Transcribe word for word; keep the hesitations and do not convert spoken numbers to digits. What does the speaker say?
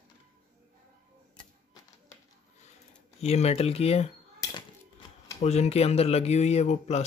ये मेटल की है और जिनके अंदर लगी हुई है वो प्लास्टिक।